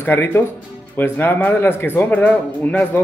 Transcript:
Carritos, pues nada más de las que son, ¿verdad? Unas dos.